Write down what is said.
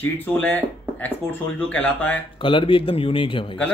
Sheet soul है, export soul जो कहलाता है। कलर भी एकदम यूनिक है भाई।